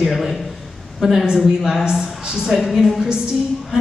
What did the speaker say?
Dearly. When I was a wee lass, she said, you know, Christy,